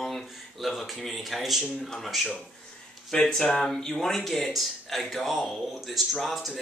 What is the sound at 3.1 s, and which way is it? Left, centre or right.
Speech, centre.